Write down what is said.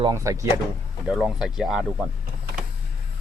ลองใส่เกียร์ดู เดี๋ยวลองใส่เกียร์ R ดูก่อน